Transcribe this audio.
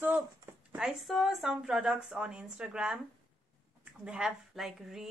So I saw some products on Instagram. They have like